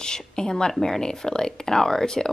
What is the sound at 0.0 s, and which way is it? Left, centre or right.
A woman's voice, centre.